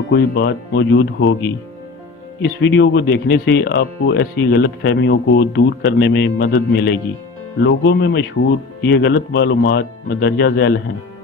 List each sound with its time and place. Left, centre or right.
0.1 s speech: left
2.4 s speech: left